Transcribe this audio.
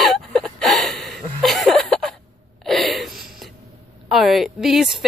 Alright, these